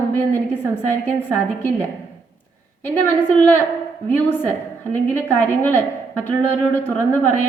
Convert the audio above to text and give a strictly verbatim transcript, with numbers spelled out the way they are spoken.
മുമ്പിൽ നിന്ന് എനിക്ക് സംസാരിക്കാൻ സാധിക്കില്ല. എന്റെ മനസ്സിലുള്ള വ്യൂസ് അല്ലെങ്കിൽ കാര്യങ്ങൾ മറ്റുള്ളവരോട് തുറന്നു പറയാൻ.